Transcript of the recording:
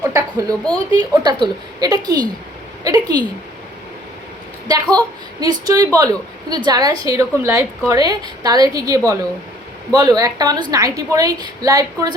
ওটা খোলো, বৌদি ওটা তোলো, এটা কি, এটা কি? দেখো নিশ্চয়ই বলো, কিন্তু যারা সেই রকম লাইভ করে তাদেরকে গিয়ে বলো, বলো একটা মানুষ নাইটি পরেই লাইভ করেছে।